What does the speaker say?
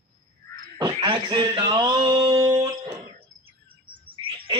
Exhale down.